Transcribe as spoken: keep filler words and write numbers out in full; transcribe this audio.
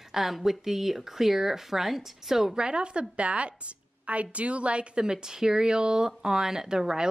um, with the clear front. So right off the bat, I do like the material on the Rival.